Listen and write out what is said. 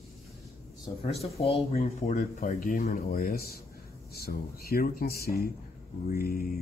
So first of all, we imported Pygame and OS. So here we can see we